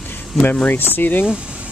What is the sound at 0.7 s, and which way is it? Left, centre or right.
Speech, left.